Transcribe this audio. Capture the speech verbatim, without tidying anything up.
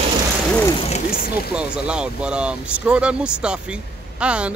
Ooh, these snowplows are loud, but um, Shkodran Mustafi and